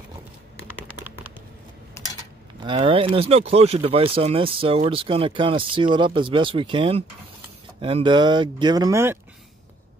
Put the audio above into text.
All right, and there's no closure device on this, so we're just going to kind of seal it up as best we can and give it a minute.